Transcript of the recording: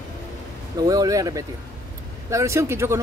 Lo voy a volver a repetir. La versión que yo conozco.